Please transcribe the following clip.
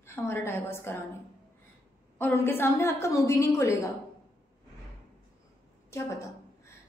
हमारा डाइवोर्स कराने, और उनके सामने आपका मुंह भी नहीं खुलेगा। क्या पता।